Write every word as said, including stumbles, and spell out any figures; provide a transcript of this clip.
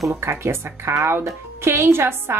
Colocar aqui essa calda. Quem já sabe.